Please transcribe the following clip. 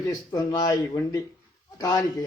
సూచిస్తున్నాయి ఉండి కానికి.